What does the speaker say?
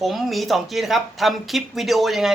ผมหมี2G นะครับทำคลิปวิดีโอยังไง